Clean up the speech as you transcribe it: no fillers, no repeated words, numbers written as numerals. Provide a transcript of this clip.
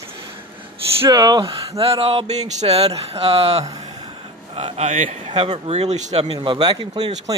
So, that all being said, I haven't really, I mean, my vacuum cleaner's clean.